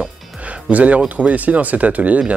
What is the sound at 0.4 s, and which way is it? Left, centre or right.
Speech, right.